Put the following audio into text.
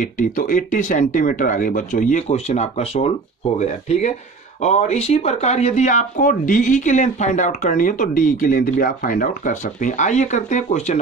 80, तो 80 सेंटीमीटर आ गए बच्चों। ये क्वेश्चन आपका सोल्व हो गया, ठीक है। और इसी प्रकार यदि आपको DE की length find out करनी है तो DE की लेंथ भी आप फाइंड आउट कर सकते हैं। आइए करते हैं क्वेश्चन।